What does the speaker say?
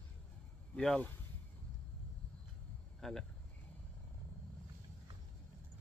يلا هلا.